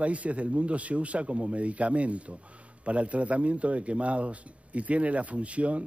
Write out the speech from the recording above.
Países del mundo se usa como medicamento para el tratamiento de quemados y tiene la función.